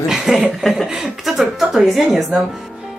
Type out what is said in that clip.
Kto to jest? Ja nie znam.